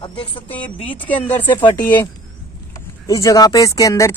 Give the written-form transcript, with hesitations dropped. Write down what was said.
अब देख सकते हैं ये बीज के अंदर से फटी है, इस जगह पे इसके अंदर।